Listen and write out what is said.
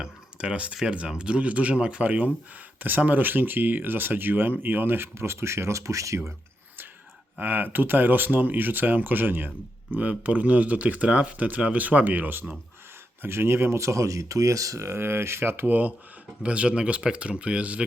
Teraz stwierdzam, w dużym akwarium te same roślinki zasadziłem i one po prostu się rozpuściły. Tutaj rosną i rzucają korzenie. Porównując do tych traw, te trawy słabiej rosną. Także nie wiem, o co chodzi. Tu jest światło bez żadnego spektrum. Tu jest zwykłe.